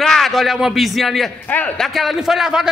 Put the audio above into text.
Olha uma bizinha ali. É, aquela ali foi lavada.